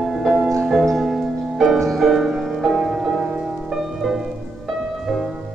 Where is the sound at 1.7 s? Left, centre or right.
Centre.